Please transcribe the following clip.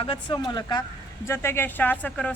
ಸ್ವಾಗತಿಸುವ ಮೂಲಕ ಜೊತೆಗೆ ಶಾಸಕರು.